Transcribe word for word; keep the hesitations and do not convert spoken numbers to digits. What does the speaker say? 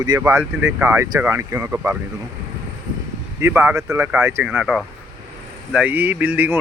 പുതിയ പാലത്തിന്റെ കാഴ്ച കാണിക്കുമെന്നൊക്കെ പറഞ്ഞിരുന്നു. ഈ ഭാഗത്തുള്ള കാഴ്ച എങ്ങനെ കേട്ടോ. ഇതാ ഈ ബിൽഡിങ്ങും.